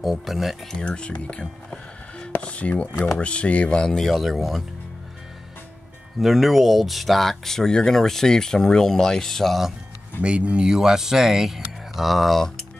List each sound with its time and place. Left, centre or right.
0.0 s speech: centre
0.7 s speech: centre
1.7 s music: left
2.4 s speech: left
3.8 s speech: centre
4.1 s speech: centre
6.1 s speech: centre
10.2 s speech: right
10.7 s speech: centre